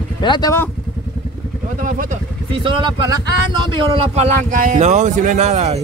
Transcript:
Espérate vos. Te voy a tomar foto. Sí, solo la palanca. Ah, no, mijo, solo la palanca. No, si no es nada.